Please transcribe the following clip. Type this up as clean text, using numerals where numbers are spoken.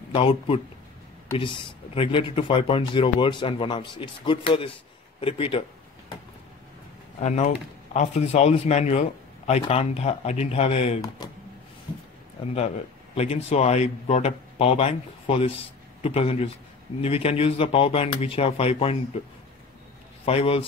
The output, it is regulated to 5.0 volts and 1 amps. It's good for this repeater. And now after this, all this manual, I didn't have a plugin, so I brought a power bank for this to present use. We can use the power bank which have 5.5 volts.